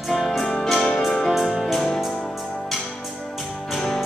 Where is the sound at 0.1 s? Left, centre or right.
Centre.